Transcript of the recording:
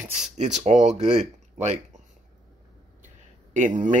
It's all good. Like, it may